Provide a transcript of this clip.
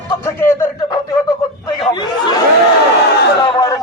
থেকে এদেরকে প্রতিহত করতেই হবে।